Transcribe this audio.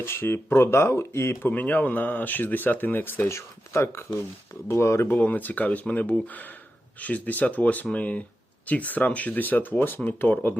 Продав і поміняв на 60-й Next Stage. Так, була риболовна цікавість. У мене був 68-й Tick SRAM 68 Тор.